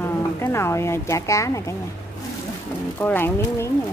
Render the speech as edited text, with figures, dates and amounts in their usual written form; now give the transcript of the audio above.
Cái nồi chả cá này cả nhà, cô lạng miếng miếng này.